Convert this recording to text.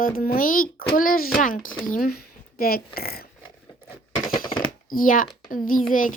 Od mojej koleżanki. Tak. Ja widzę, jak